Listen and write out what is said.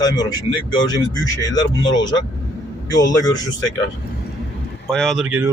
Saymıyorum şimdi. Göreceğimiz büyük şehirler bunlar olacak. Yolda görüşürüz tekrar. Bayağıdır geliyorum.